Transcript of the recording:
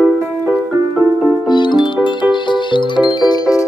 (no speech)